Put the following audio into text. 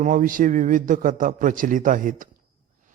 कलमाविषयी विविध कथा प्रचलित आहेत.